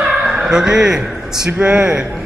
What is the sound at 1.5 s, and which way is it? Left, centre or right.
Speech, right.